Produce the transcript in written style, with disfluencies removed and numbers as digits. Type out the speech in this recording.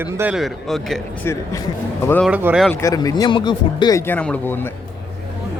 എന്തായാലും വരും. ഓക്കെ, ശരി. അപ്പോൾ അവിടെ കുറേ ആൾക്കാരുണ്ട്. ഇനി നമുക്ക് ഫുഡ് കഴിക്കാൻ നമ്മൾ പോകുന്നത്.